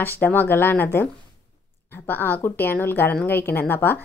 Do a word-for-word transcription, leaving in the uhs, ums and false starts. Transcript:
മാഷ്ടെ മകളാണത്. അപ്പോൾ ആ കുട്ടിയാണ് ഉദ്ഘാടനം കഴിക്കണത്. അപ്പോൾ.